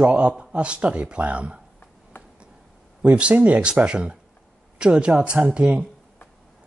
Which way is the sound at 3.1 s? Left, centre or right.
Right.